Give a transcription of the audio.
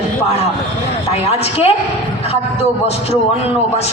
পাড়া। তাই আজকে খাদ্য, বস্ত্র, অন্ন, বাস।